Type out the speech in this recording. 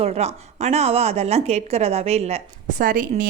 சொல்கிறான். ஆனால் அவள் அதெல்லாம் கேட்கிறதாவே இல்லை. சரி, நீ